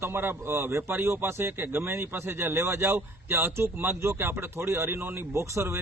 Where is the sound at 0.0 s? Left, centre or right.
Right.